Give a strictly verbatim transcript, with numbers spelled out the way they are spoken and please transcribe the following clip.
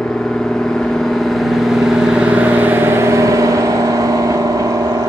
(no speech)